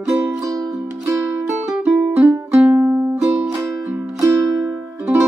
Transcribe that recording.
(no speech)